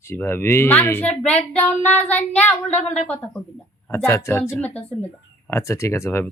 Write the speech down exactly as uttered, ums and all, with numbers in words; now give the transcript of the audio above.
জি ভাবি। মানুষের ব্রেকডাউন না জান না উল্টা পাল্টা কথা কবি না। আচ্ছা আচ্ছা আচ্ছা। জিম্মেতে জিম্মে। আচ্ছা ঠিক আছে ভাবি।